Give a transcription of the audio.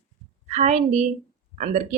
Hi అండి, అందరికీ.